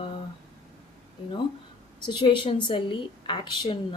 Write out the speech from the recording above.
ಸಿಚುವೇಶನ್ಸಲ್ಲಿ action.